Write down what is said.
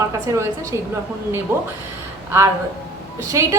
কাছে রয়েছে, সেইগুলো এখন নেব। আর সেইটা।